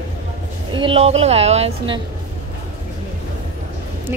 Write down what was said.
ये लॉक लगाया हुआ है इसने।